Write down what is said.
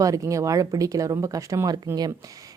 இருக்கீங்க, வாழ பிடிக்கல, ரொம்ப கஷ்டமாக இருக்கீங்க.